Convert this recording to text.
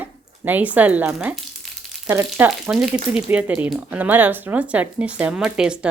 நைஸாக இல்லாமல் கரெக்டாக கொஞ்சம் திப்பி திப்பியாக தெரியணும். அந்த மாதிரி அரைச்சிட்டோம்னா சட்னி செம்ம டேஸ்ட்டாக.